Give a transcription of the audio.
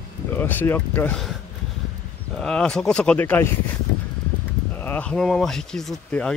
どうしよっか。あー、そこそこでかい。あー、このまま引きずってあげ。